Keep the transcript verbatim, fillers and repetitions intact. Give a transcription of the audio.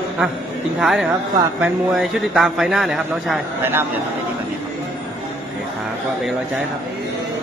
อ่ะทิ้งท้ายหน่อยครับ ฝากแฟนมวยช่วยติดตามไฟต์หน้าหน่อยครับน้องชาย ไฟต์หน้าผมจะทำให้ดีกว่านี้ครับ โอเคครับก็เป็นกำลังใจให้ครับ